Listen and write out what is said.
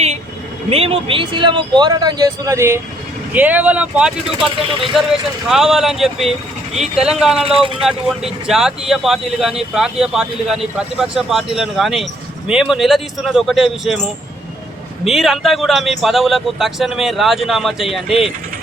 మేము బీసీలము పోరాటం చేస్తున్నది కేవలం 42% రిజర్వేషన్ కావాలని చెప్పి ఈ తెలంగాణలో ఉన్నటువంటి జాతీయ పార్టీలు కానీ, ప్రాంతీయ పార్టీలు కానీ, ప్రతిపక్ష పార్టీలను కానీ మేము నిలదీస్తున్నది ఒకటే విషయము, మీరంతా కూడా మీ పదవులకు తక్షణమే రాజీనామా చేయండి.